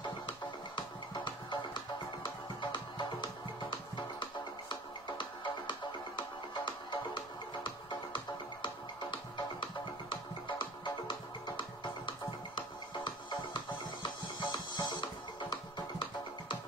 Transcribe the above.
(no speech)